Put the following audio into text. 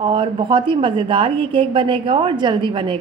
और बहुत ही मज़ेदार ये केक बनेगा और जल्दी बनेगा।